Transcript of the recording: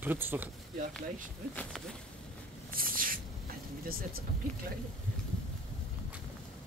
Spritzt doch. Ja, gleich spritzt es weg. Alter, wie das jetzt abgeht gleich.